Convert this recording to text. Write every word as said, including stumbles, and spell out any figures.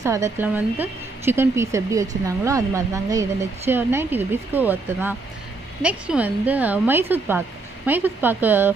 சாதத்தில் வந்து chicken piece எப்படி வச்சுருந்தாங்களோ அது மாதிரி தாங்க இருந்துச்சு. நைன்ட்டி ருபீஸ்க்கு ஒர்த்து தான். நெக்ஸ்ட் வந்து மைசூர் பாக். மைசூர் பாக்கு.